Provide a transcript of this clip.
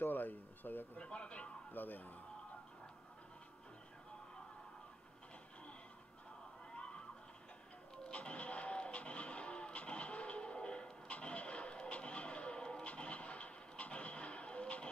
Pistola y no sabía que la tenía.